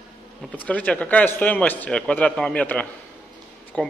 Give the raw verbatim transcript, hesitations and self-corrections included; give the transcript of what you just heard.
Ну, подскажите, а какая стоимость квадратного метра в комплексе?